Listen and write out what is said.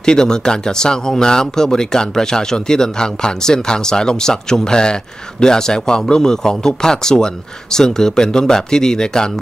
ที่ดำเนินการจัดสร้างห้องน้ำเพื่อบริการประชาชนที่เดินทางผ่านเส้นทางสายลมสักชุมแพโดยอาศัยความร่วมมือของทุกภาคส่วน ซึ่งถือเป็นต้นแบบที่ดีในการ